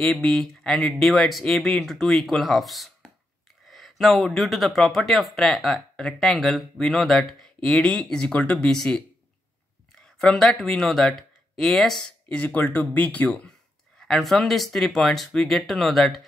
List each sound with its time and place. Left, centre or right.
0.0 s speech: centre
12.3 s speech: left
13.9 s speech: centre